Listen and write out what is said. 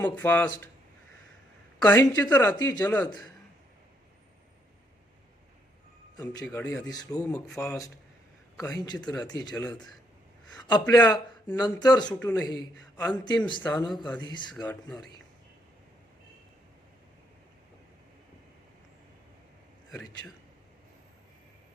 मग फास्ट, काहींची तर अति जलद. आमची गाडी आधी स्लो मग फास्ट, काहींची तर अति जलद. आपल्या नंतर सुटूनही अंतिम स्थानक आधीच गाठणारी. अरेच्छा.